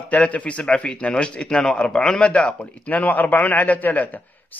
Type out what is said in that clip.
3 في 7 في 2 وجدت 42. ماذا أقول؟ 42 على 3.